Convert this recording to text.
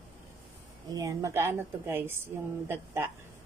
Ayan, mag-aano to guys, yung dagta.